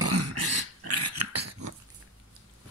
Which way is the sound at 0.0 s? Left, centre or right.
Right.